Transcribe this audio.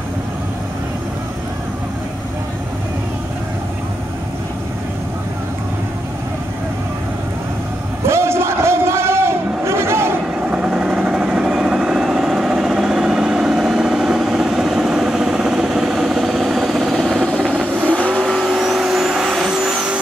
Buzz light on. Here we go.